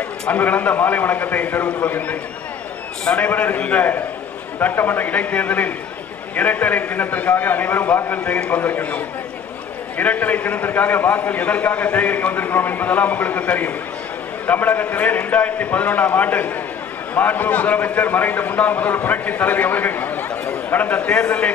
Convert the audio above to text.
அன்பு கலந்த மாலை வணக்கத்தை தெரிவித்துக் கொள்கின்றேன். நடைபெற இருக்கின்ற சட்டமன்ற இடைத்தேர்தலில் இரட்டலை சின்னத்திற்காக அனைவரும் வாக்குகள் சேகரிக்க வந்திருக்கின்றோம். இரட்டலை சின்னத்திற்காக வாக்குகள் எதற்காக சேகரிக்க வந்திருக்கிறோம் என்பதெல்லாம் உங்களுக்கு தெரியும். தமிழகத்திலே 2011ஆம் ஆண்டு மாண்பு முதலமைச்சர் மறைந்த முன்னாள் முதல்வர் புரட்சி தலைவி அவர்கள் கடந்த தேர்தலிலே.